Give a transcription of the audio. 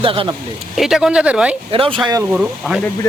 দেখান আপনি। এটা কোন জাতের ভাই? এটাও সায়াল গরু, 100।